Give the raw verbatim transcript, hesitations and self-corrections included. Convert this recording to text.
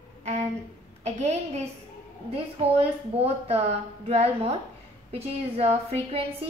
And again this, this holds both uh, dual mode, which is uh, frequency.